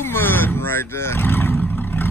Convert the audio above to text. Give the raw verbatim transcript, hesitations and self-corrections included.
Mud right there.